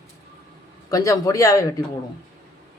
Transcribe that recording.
கொஞ்சம் பொடியாகவே வெட்டி போடுவோம்.